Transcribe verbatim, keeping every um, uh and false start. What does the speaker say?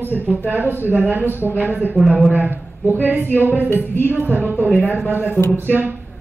Encontrado ciudadanos con ganas de colaborar, mujeres y hombres decididos a no tolerar más la corrupción.